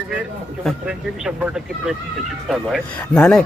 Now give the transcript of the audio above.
मुख्यमंत्र्यांचे बी 100% प्रयत्न तसेच चालू आहे. नाही नाही.